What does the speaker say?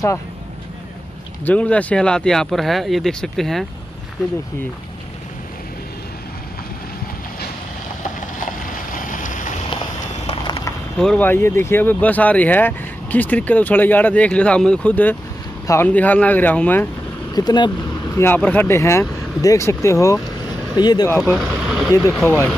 जंगल जैसे हालात यहाँ पर है, ये देख सकते हैं। ये देखिए। और भाई ये देखिए अब बस आ रही है, किस तरीके से उछलेगी आड़ा देख लिया था हम खुद थान दिखाने लग रहा हूँ मैं, कितने यहाँ पर खड्डे हैं देख सकते हो। ये देखो आप, ये देखो भाई।